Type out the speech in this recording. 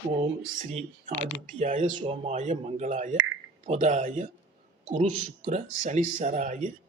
Om Sri ஆதித்யாய சோமாய மங்களாய புதாய Guru Sukra சனீஸ்வராய.